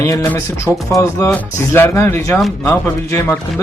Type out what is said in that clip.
Yenilemesi çok fazla. Sizlerden ricam, ne yapabileceğim hakkında